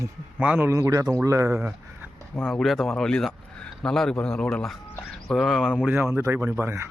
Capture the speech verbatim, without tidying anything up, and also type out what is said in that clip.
மாதனூர்லேருந்து குடியாத்தம் உள்ள குடியாத்தம் வர வழி தான். நல்லா இருக்கு பாருங்கள் ரோடெல்லாம். ஒரு தடவை முடிஞ்சால் வந்து ட்ரை பண்ணி பாருங்கள்.